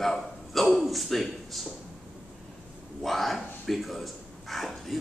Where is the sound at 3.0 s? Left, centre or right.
Centre.